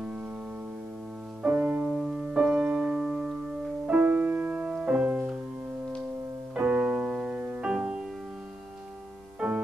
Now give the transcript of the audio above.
(no speech)